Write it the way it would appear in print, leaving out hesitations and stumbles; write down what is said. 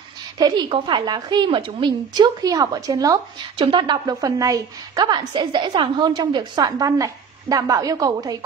Thế thì có phải là khi mà chúng mình trước khi học ở trên lớp, chúng ta đọc được phần này, các bạn sẽ dễ dàng hơn trong việc soạn văn này, đảm bảo yêu cầu của thầy.